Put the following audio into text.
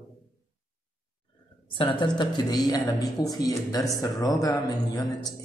سنة تالتة ابتدائي، أهلا بيكم في الدرس الرابع من unit.